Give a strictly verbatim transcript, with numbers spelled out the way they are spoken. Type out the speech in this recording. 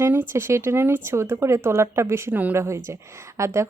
নিচ্ছে, সে টেনে নিচ্ছে, ওতে করে তোলারটা বেশি নোংরা হয়ে যায়। আর দেখো।